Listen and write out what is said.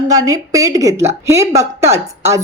रंगाने पेट घेतला. हे बघताच.